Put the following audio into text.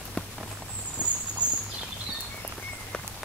(no speech)